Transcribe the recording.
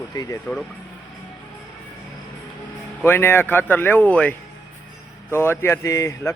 થઈ જાય થોડુંક. કોઈને ખાતર લેવું હોય તો અત્યારથી.